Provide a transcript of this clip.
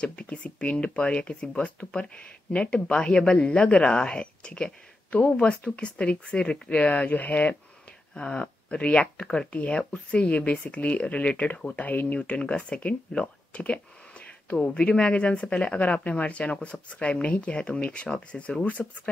जब भी किसी पिंड पर या किसी वस्तु पर नेट बाह्य बल लग रहा है, ठीक है, तो वस्तु किस तरीके से जो है रिएक्ट करती है, उससे ये बेसिकली रिलेटेड होता है न्यूटन का सेकंड लॉ। ठीक है, तो वीडियो में आगे जाने से पहले अगर आपने हमारे चैनल को सब्सक्राइब नहीं किया है तो मेक श्योर आप इसे ज़रूर सब्सक्राइब।